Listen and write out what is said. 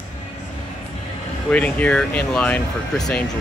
Waiting here in line for Criss Angel.